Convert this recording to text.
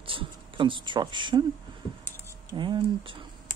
Construction, and